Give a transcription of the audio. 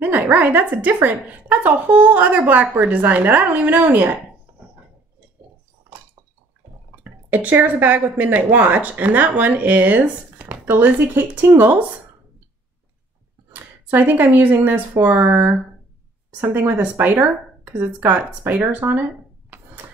Midnight Ride, that's a whole other Blackbird design that I don't even own yet. It shares a bag with Midnight Watch, and that one is the Lizzie Kate Tingles. So I think I'm using this for something with a spider because it's got spiders on it.